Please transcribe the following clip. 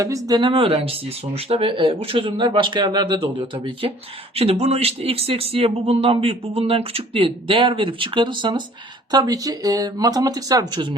Biz deneme öğrencisiyiz sonuçta ve bu çözümler başka yerlerde de oluyor tabii ki. Şimdi bunu işte x eksi y, bu bundan büyük, bu bundan küçük diye değer verip çıkarırsanız tabii ki matematiksel bir çözüm.